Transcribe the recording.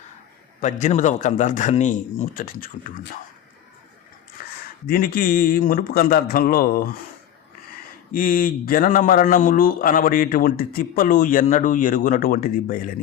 18వ కందార్థాన్ని ముచ్చటించుకుంటూ ఉన్నాం. దీనికి మునుపు కందార్థంలో ఈ జనన మరణములు అనబడేటువంటి తిప్పలు ఎన్నడూ ఎరుగునటువంటిది బయలని.